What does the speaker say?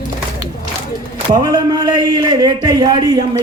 பவளமலையிலே வேட்டையாடி அம்மை.